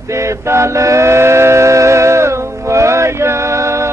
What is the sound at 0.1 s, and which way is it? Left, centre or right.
Train, right.